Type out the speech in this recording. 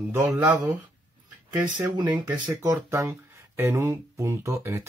Dos lados que se unen, que se cortan en un punto, en este